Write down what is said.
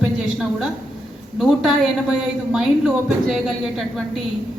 Open చేసినా కూడా 185 మైన్లు open చేయగలిగేటటువంటి.